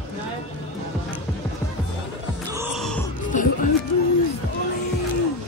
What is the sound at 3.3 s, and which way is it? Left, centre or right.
Music, left.